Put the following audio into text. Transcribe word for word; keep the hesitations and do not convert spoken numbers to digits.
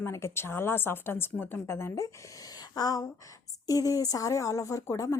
మనకి చాలా soft and smooth ఉంటుందండి. ఇది శారీ ఆల్ ఓవర్ కూడా మనకి.